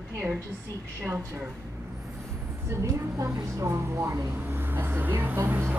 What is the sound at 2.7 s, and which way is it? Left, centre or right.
A woman's voice, right.